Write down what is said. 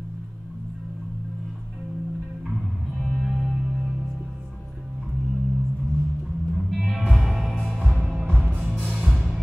(no speech)